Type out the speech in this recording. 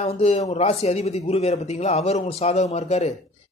வந்து உங்கள் ராசி அதிபதி குரு வேறு பார்த்தீங்களா, அவர் உங்களுக்கு சாதகமாக இருக்கார்.